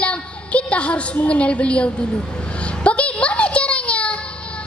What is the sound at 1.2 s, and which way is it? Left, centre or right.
Speech, left.